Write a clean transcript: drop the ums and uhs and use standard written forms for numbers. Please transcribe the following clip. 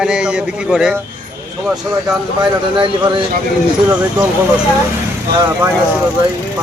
এখানে এই যে বিক্রি করে। সবার সবাই গান বাইনাটা নাইলে পারে সেভাবে দল ফল আছে, হ্যাঁ, বাইনা ছিল যায়।